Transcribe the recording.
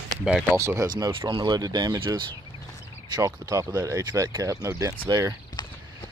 Back also has no storm-related damages. Chalk the top of that HVAC cap, no dents there.